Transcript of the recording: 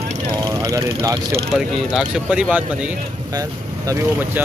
और अगर लाख से ऊपर की, लाख से ऊपर ही बात बनेगी, खैर तभी वो बच्चा।